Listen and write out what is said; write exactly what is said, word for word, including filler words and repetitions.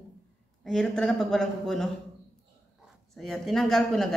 Mahirap talaga pag walang kuko, no? So, ayan. Tinanggal ko na, guys.